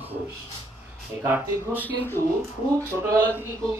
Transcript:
ঘোষ। এই কার্তিক ঘোষ কিন্তু খুব ছোটবেলা থেকে কবিতা।